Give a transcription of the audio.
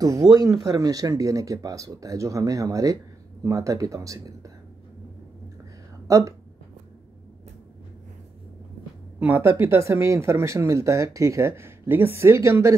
तो वो information DNA के पास होता है जो हमें हमारे माता पिताओं से मिलता है। अब माता पिता से हमें इन्फॉर्मेशन मिलता है, ठीक है, लेकिन सेल के अंदर।